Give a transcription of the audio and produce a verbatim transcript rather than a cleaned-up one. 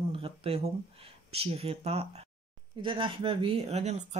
نغطيهم بشي غطاء. إذا أحبابي غادي.